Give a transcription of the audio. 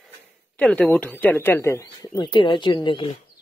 चलो तो उठो, चलो चलते हैं। तेरा चीरने के लिए।